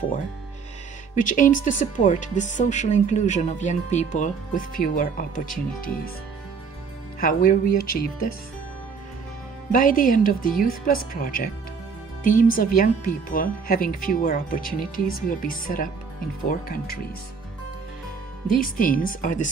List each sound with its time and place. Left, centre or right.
1.1 s speech: centre
7.2 s speech: left
9.7 s speech: left
18.5 s speech: left